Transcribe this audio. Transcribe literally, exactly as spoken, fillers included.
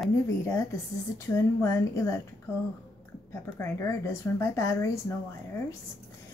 Nuvita. This is a two in one electrical pepper grinder. It is run by batteries, no wires.